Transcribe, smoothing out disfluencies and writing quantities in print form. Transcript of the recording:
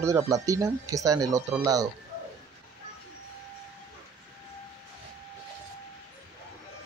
De la platina que está en el otro lado.